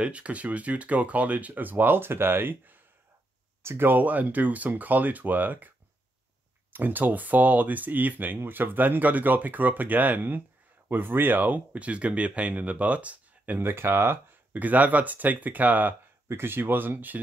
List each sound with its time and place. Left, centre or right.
0.0 s speech: right
6.7 s speech: right
13.6 s speech: right
14.5 s speech: right
16.3 s speech: right